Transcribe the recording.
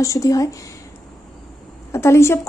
যদি হয়, তাহলে হিসাব।